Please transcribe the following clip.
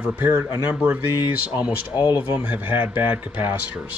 I've repaired a number of these. Almost all of them have had bad capacitors.